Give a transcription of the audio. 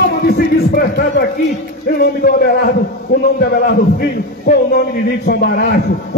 De serviço prestado aqui, em nome do Abelardo, o nome de Abelardo Filho, com o nome de Nixon Baracho.